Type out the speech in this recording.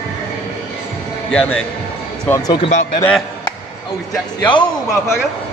Yeah, mate. That's what I'm talking about, baby. Oh, it's Jaxio, motherfucker.